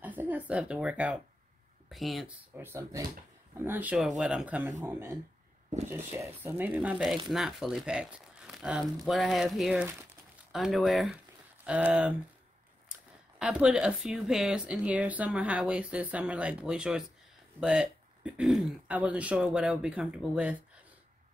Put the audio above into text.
I think I still have to work out pants or something. I'm not sure what I'm coming home in just yet. So maybe my bag's not fully packed. What I have here, underwear. I put a few pairs in here. Some are high-waisted, some are like boy shorts, but I wasn't sure what I would be comfortable with.